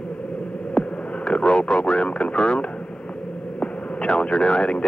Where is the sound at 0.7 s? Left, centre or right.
Left.